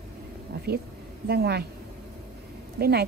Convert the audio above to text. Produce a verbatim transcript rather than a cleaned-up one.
Ở phía ra ngoài. Bên này.